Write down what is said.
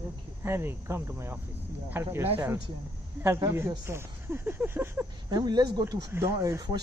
Henry, come to my office. Yeah. Help yourself. Help yourself. Henry, let's go to Don.